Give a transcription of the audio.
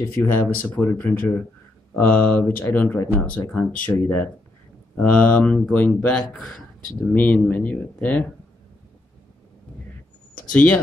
If you have a supported printer, which I don't right now, so I can't show you that. Going back to the main menu there. So yeah,